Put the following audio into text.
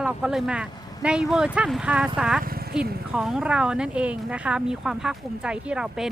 เราก็เลยมาในเวอร์ชั่นภาษาถิ่นของเรานั่นเองนะคะ มีความภาคภูมิใจที่เราเป็น